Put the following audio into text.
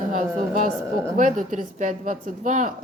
Газу. У вас по КВЕДу 3522.